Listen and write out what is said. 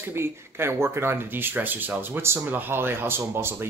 Could be kind of working on to de-stress yourselves? What's some of the holiday hustle and bustle that